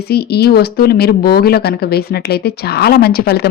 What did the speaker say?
ఈ వస్తువులు మీరు భోగిలో కనుక వేసినట్లయితే చాలా మంచి ఫలితం.